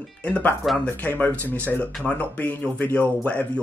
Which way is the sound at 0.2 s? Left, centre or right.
Centre.